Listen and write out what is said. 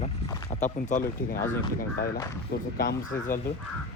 आता आपण चालू एक ठिकाणी, अजून एक ठिकाणी पाहायला. थोडंसं काम चालू.